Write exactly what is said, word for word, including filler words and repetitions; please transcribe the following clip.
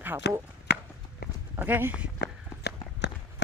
跑步，OK。